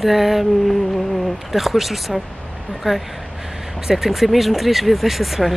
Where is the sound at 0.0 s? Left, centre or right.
Centre.